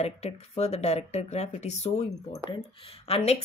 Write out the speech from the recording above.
For the directed graph it is so important. And next.